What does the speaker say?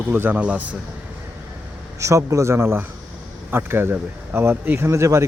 জানালা আছে, সবগুলো জানালা আটকায় যাবে। আবার এইখানে যে বাড়ি।